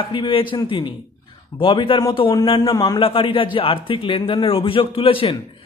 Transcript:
চাকরি পেয়েছেন তিনি। ববিতার মতো অন্যান্য মামলাকারীরা যে আর্থিক লেনদেনের অভিযোগ তুলেছেন,